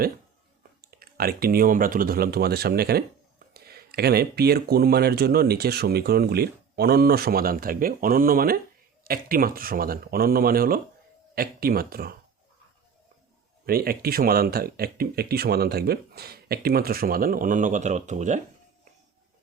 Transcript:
আরেকটি নিয়ম আমরা তুলে ধরলাম তোমাদের সামনে এখানে। এখানে পি এর কোন মানের জন্য নিচের সমীকরণগুলির অনন্য সমাধান থাকবে। অনন্য মানে একটি মাত্র সমাধান। অনন্য মানে হলো একটি মাত্র, মানে একটি সমাধান থাকবে, একটি মাত্র সমাধান। অনন্য কথার অর্থ বোঝায়।